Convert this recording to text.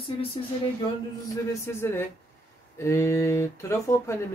Gibi sizlere, gördüğünüz üzere sizlere trafo paneli.